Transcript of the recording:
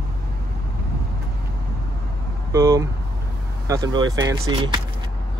Boom. Nothing really fancy.